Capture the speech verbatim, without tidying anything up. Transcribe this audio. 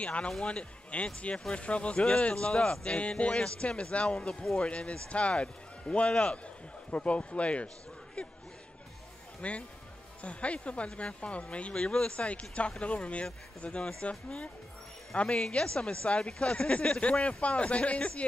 I don't want it. Anti-air for his troubles. Good stuff. And four H Tim is now on the board and is tied one up for both players. Man, so how you feel about the grand finals, man? You, you're really excited. You keep talking over me as I'm doing stuff, man. I mean, yes, I'm excited because this is the grand finals at N C